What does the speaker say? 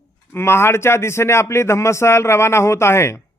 महाडच्या दिशेने आपली धम्मसहल रवाना होत आहे.